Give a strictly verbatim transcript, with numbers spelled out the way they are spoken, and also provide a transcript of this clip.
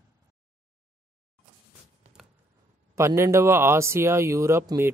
పన్నెండవ Asia Europe meet.